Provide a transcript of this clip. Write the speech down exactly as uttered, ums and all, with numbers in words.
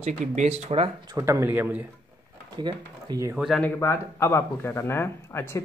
कि बेस थोड़ा छोटा मिल गया मुझे, ठीक है। तो ये हो जाने के बाद अब आपको क्या करना है, अच्छे।